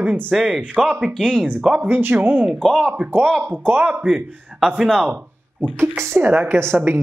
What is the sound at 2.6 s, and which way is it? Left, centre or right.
Speech, centre.